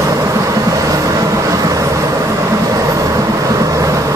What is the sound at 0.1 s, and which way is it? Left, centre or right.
Vehicle, right.